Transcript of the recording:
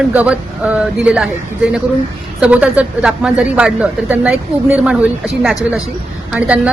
गवत दिलेलं आहे की जेणेकरून सभोवतालचं तापमान जरी वाढलं तरी त्यांना एक ऊब निर्माण होईल अशी नॅचरल अशी आणि त्यांना.